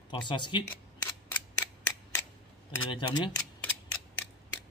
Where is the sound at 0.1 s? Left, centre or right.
Centre.